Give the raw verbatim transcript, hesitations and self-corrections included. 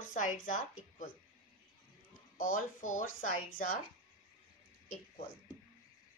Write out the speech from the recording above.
Sides are equal. All four sides are equal.